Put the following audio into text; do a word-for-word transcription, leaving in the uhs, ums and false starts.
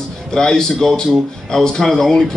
That I used to go to. I was kind of the only